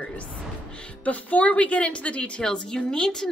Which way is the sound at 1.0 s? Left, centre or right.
Left.